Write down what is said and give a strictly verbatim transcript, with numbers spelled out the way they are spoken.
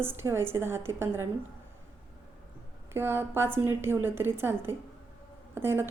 ठेवायचे दहा ते पंधरा मिनिट किंवा पाच मिनिट ठेवलं तरी चालते. आता ह्याला.